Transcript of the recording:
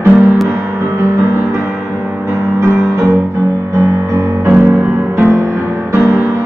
(no speech)